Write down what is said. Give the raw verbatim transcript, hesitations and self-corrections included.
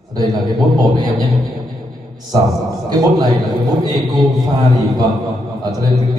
Đây là cái mode một anh em nhé. Xong. Cái mode này là cái mode eco pha reverb. Ở cho nên.